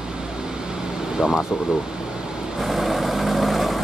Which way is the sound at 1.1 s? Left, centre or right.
Centre.